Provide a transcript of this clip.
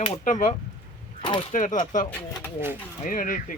മുട്ടുമ്പോൾ ആ ഒച്ച കേട്ട് തത്ത പോകും. അതിന് വേണ്ടി.